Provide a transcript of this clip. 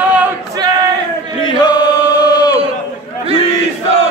Take me home, please don't.